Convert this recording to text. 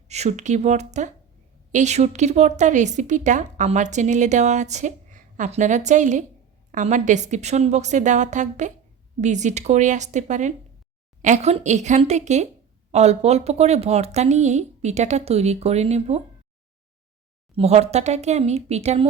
শুটকি ভর্তা। এই শুটকির ভর্তার রেসিপিটা আমার চ্যানেলে দেওয়া আছে, আপনারা চাইলে আমার ডেসক্রিপশন বক্সে দেওয়া থাকবে, ভিজিট করে আসতে পারেন। এখন এখান থেকে অল্প অল্প করে ভর্তা নিয়েই পিঠাটা তৈরি করে নেব। ভর্তাটাকে আমি পিঠার